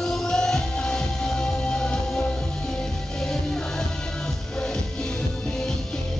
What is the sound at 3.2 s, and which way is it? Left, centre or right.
Music, centre.